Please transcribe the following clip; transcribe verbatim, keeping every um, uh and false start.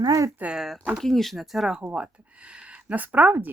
Знаєте, спокійніше на це реагувати. Насправді.